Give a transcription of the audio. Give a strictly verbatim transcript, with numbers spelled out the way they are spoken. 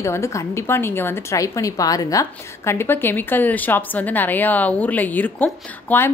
இதை வந்து கண்டிப்பாக நீங்கள் வந்து ட்ரை பண்ணி பாருங்கள். கண்டிப்பாக கெமிக்கல் ஷாப்ஸ் வந்து நிறையா ஊரில் இருக்கும். கோயம்புத்தூர்.